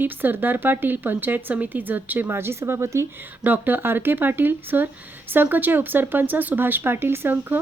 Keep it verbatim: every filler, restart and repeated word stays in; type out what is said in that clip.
सरदार पाटील, पंचायत समिती जतचे माजी सभापती doctor R के पाटील सर, संखचे उपसरपंच सुभाष पाटील संख.